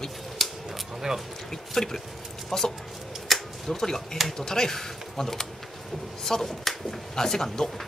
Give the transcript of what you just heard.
はい。完全ガード。はい、トリプル。ファースト。ドロトリガー。タラエフ。ワンドロー。サード。あ、セカンド。